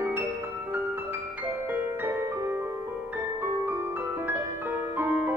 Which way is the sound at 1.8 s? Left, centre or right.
Right.